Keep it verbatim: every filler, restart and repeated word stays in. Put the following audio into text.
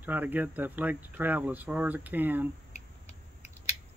Try to get the flake to travel as far as it can.